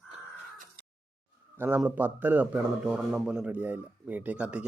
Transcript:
അങ്ങനെ നമ്മൾ പത്തൽ തപ്പി നടന്നിട്ട് ഒരെണ്ണം പോലും റെഡിയായില്ല. വീട്ടിൽ കത്തിക്കാൻ.